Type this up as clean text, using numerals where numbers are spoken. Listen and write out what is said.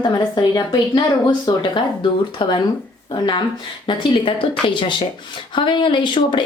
તમારા શરીરના પેટના રોગો 100% દૂર થવાનું નામ નથી લેતા તો થઈ જશે. હવે અહીંયા લઈશું આપણે.